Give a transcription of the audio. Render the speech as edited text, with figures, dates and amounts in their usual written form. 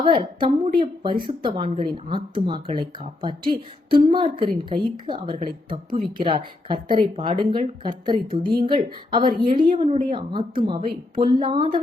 அவர் தம்முடைய பரிசுத்தவான்களின் ஆத்துமாக்களை காப்பாற்றி துன்மார்க்கரின் கைக்கு அவர்களை தப்புவிக்கிறார். கர்த்தரை பாடுங்கள், கர்த்தரை துதியுங்கள். அவர் எளியவனுடைய ஆத்துமாவை பொல்லாத.